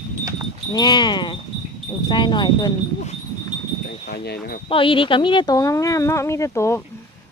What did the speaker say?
เนี่ยลูกชายหน่อยเพิ่น แข้งขาใหญ่นะครับ บอกอีดีก็มีแต่โตงามๆเนาะมีแต่โต